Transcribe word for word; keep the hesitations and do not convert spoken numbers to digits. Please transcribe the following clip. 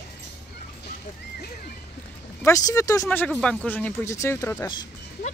Właściwie to już masz jak w banku, że nie pójdziecie jutro też.